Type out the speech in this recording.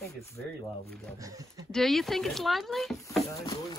Think it's very lively down here. Do you think it's lively? Yeah, I enjoy.